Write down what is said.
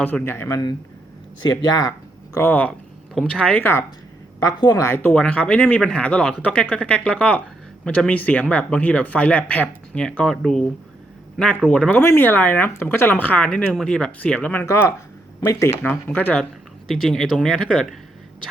ส่วนใหญ่มัน เสียบยาก ก็ผมใช้กับปลั๊กพ่วงหลายตัวนะครับไอ้นี่มีปัญหาตลอดคือก็แก๊กก็แก๊กแล้วก็มันจะมีเสียงแบบบางทีแบบไฟแลบแผบเงี้ยก็ดู น่ากลัวแต่มันก็ไม่มีอะไรนะแต่มันก็จะรำคาญนิดนึงบางทีแบบเสียบแล้วมันก็ไม่ติดเนาะมันก็จะจริงๆไอ้ตรงเนี้ยถ้าเกิด